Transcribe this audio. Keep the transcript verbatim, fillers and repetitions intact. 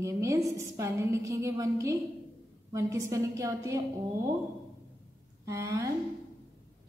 Means spelling लिखेंगे one की। One की स्पेलिंग क्या होती है? O N.